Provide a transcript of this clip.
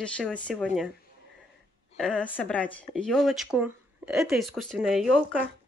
Решила сегодня собрать елочку. Это искусственная елка.